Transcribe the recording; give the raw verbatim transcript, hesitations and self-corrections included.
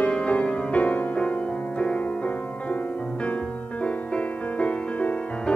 (no speech)